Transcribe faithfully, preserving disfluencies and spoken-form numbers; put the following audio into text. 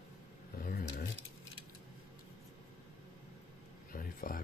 All right. ninety-five.